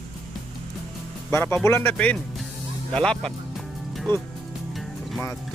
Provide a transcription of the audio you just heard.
Berapa bulan depe ini? 8. Mati.